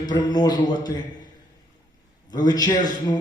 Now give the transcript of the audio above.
Примножувати величезну.